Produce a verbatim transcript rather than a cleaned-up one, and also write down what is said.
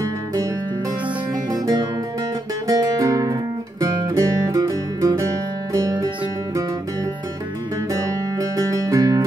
Ur tt-ssineɣ.